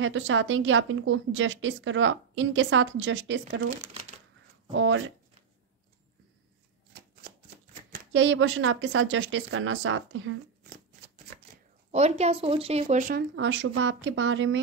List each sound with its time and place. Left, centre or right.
0.0 s a woman's voice: right
4.7 s a woman's voice: right
7.9 s a woman's voice: right
11.9 s speech: right
13.4 s a woman's voice: right